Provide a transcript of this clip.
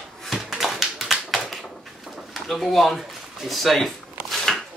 Number one is safe.